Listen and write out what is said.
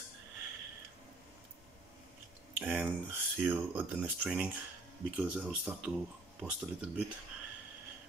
And see you at the next training, because I will start to post a little bit.